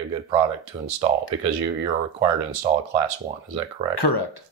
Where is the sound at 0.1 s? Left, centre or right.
Right.